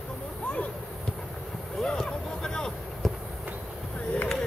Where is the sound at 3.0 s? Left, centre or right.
Centre.